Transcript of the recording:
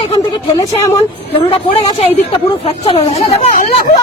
এখান থেকে ঠেলেছে এমন, গরুটা পড়ে গেছে, এই দিকটা পুরো ফ্র্যাকচার হয়ে গেছে।